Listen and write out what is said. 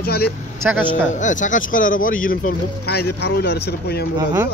Haligi Chaqa chuqa. Ha, chaqa chuqalari bor, yil misol bu payda paroylari chirib qo'ygan bo'ladi.